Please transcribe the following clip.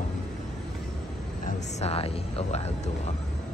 Outside or outdoor.